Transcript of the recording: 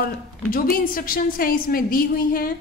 और जो भी इंस्ट्रक्शंस हैं इसमें दी हुई हैं।